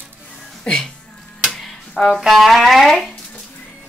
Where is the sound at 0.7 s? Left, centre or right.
Left.